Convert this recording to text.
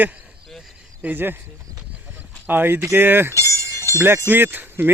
এই যে, আর এইদিকে ব্ল্যাকস্মিথ।